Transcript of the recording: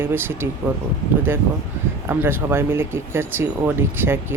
সেটি করব। তো দেখো আমরা সবাই মিলে কেক খাচ্ছি, ও রিক্সা।